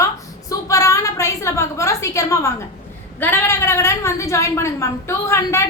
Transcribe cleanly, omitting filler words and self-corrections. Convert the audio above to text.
சூப்பரான ப்ரைஸில் பார்க்க போகிறோம். சீக்கிரமாக வாங்க. கடகட கடகடன்னு வந்து ஜாயின் பண்ணுங்க மேம். 200.